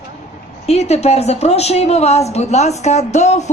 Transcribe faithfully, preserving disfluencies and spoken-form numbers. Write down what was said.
І тепер запрошуємо вас, будь ласка, до.